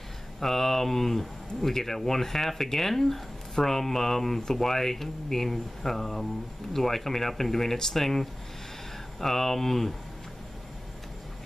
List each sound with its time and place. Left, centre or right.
0.4 s speech: centre